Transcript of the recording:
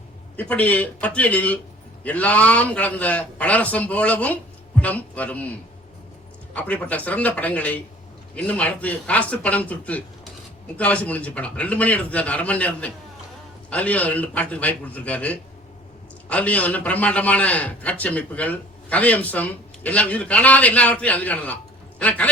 இப்படி பட்டியலில் எல்லாம் கலந்த பழரசம் போலவும் படம் வரும். அப்படிப்பட்ட சிறந்த படங்களை இன்னும் அடுத்து காசு பணம் துட்டு முக்கால்வாசி முடிஞ்ச படம் 2 மணி எடுத்துட்டாரு, அரை மணி நேரம் தான். அதுலேயும் 2 பாட்டுக்கு வாய்ப்பு கொடுத்துருக்காரு. அதுலேயும் என்ன பிரம்மாண்டமான காட்சி அமைப்புகள், கதை அம்சம் எல்லாம் இதில் காணாத எல்லாவற்றையும் அது காணலாம். ஏன்னா கதை.